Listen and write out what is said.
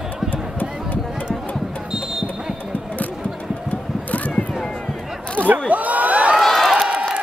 Lui.